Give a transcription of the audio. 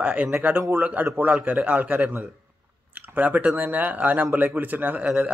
എന്നെക്കാട്ടും കൂടുതൽ അടുപ്പമുള്ള ആൾക്കാരായിരുന്നത്. അപ്പോൾ ഞാൻ പെട്ടെന്ന് തന്നെ ആ നമ്പറിലേക്ക് വിളിച്ചിട്ട് ഞാൻ അതായത്.